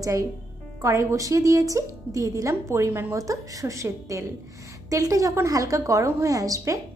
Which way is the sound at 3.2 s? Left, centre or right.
Right.